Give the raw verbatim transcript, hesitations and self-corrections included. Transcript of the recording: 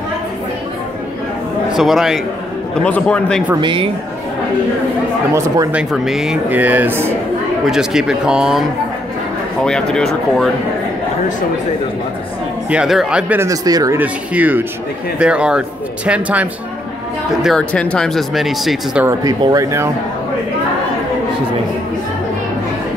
So what I, the most important thing for me, the most important thing for me is we just keep it calm. All we have to do is record. I heard someone say there's lots of seats. Yeah, there. I've been in this theater. It is huge. There are ten times, there are ten times as many seats as there are people right now. Excuse me.